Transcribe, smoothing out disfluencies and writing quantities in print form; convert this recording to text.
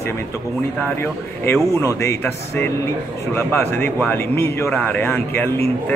Comunitario è uno dei tasselli sulla base dei quali migliorare anche all'interno.